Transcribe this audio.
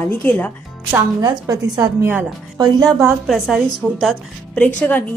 मालिकेला चांगलाच प्रतिसाद मिळाला. पहिला भाग प्रसारित होताच प्रेक्षकांनी.